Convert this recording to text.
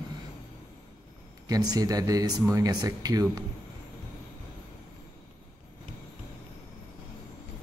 You can see that it is moving as a cube.